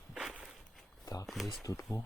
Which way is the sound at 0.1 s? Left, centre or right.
Centre.